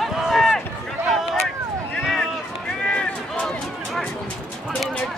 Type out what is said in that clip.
Get in there.